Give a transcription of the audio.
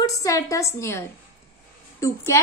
Set a snare to catch.